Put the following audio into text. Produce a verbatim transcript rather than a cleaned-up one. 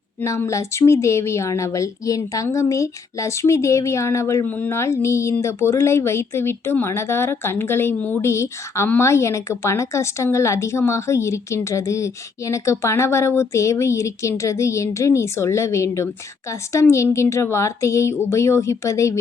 நம் லட்சுமி தேவியானவள். என் தங்கமே, லட்சுமி தேவியானவள் முன்னால் நீ இந்த பொருளை வைத்துவிட்டு மனதார கண்களை மூடி, அம்மா எனக்கு பண கஷ்டங்கள் அதிகமாக இருக்கின்றது, எனக்கு பணவரவு தேவை இருக்கின்றது என்று நீ சொல்ல வேண்டும். கஷ்டம் என்கின்ற வார்த்தையை உபயோகிப்பதை.